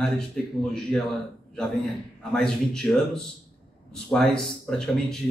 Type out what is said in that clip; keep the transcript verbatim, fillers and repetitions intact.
Área de tecnologia ela já vem há mais de vinte anos, dos quais praticamente